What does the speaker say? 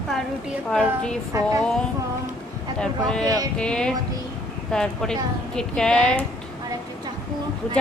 পাউরুটি, ফোম, তারপরে রকেট, তারপরে কিটক্যাট, আর একটা চাকু।